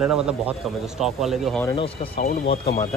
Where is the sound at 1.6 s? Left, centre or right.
Centre.